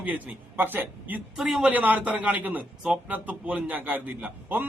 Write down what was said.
വിചാരിച്ചു. പക്ഷെ ഇത്രയും വലിയ നാരിത്തരം കാണിക്കുന്നു സ്വപ്നത്തിൽ പോലും ഞാൻ കരുതിയില്ല.